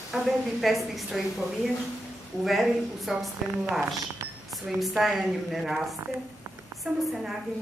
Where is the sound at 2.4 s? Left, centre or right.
Centre.